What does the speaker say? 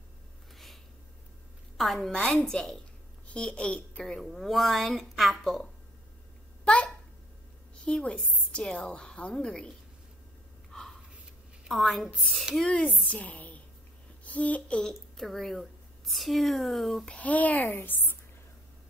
On Monday, he ate through one apple, but he was still hungry. On Tuesday, he ate through two pears,